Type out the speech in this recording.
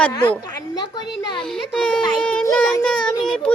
বাঁধবো। কান্না করে না, আমি না তোমাকে বাড়িতে গিয়ে না না, আমি।